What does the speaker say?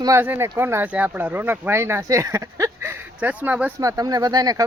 ચશ્મા છે ને કોના છે? આપણા રોનકભાઈના છે ચશ્મા. બસમાં તમને બધાને ખબર.